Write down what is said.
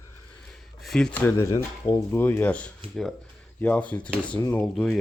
Filtrelerin olduğu yer, yağ filtresinin olduğu yer.